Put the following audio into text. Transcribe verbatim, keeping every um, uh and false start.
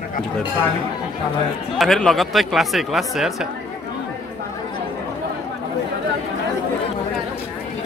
फेरि लगत्तै क्लासै क्लास छ यार।